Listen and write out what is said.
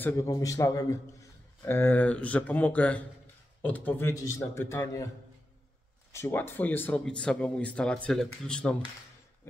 Sobie pomyślałem, że pomogę odpowiedzieć na pytanie, czy łatwo jest robić samemu instalację elektryczną.